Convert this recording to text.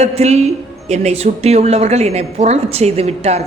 என்னை சுற்றியுள்ளவர்கள் என்னை புரளச் செய்து விட்டார்கள்.